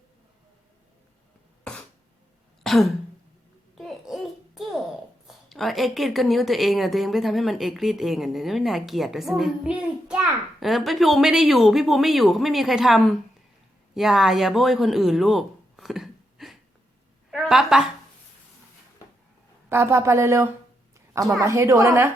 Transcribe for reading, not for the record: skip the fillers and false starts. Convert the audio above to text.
Det är äckligt. อ๋อ äckligt ก็นิ้วตัวเองอะตัวเองไปทำให้มัน äckligt เองอะเนี่ยไม่น่าเกลียดเลยสิเนี่ย Sluta. เออพี่ภูมิไม่ได้อยู่ พี่ภูมิไม่อยู่เขาไม่มีใครทำอย่าโบยคนอื่นลูก ปะปะปะปะปะเร็วๆเอามามาให้โดแล้วนะ